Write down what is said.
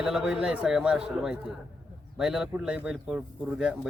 बैलाला बैल नाही, सगळ्या महाराष्ट्राला माहिती आहे. बैलाला कुठलाही बैल पुरू द्या.